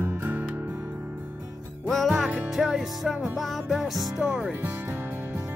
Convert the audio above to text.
Well, I could tell you some of my best stories.